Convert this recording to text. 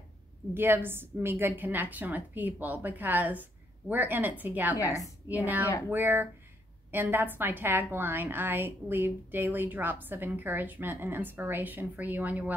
Gives me good connection with people because we're in it together. Yes. You know, and that's my tagline. I leave daily drops of encouragement and inspiration for you on your